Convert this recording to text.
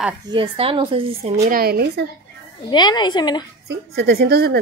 Aquí está, no sé si se mira, Elisa. Bien, ahí se mira. Sí, 770.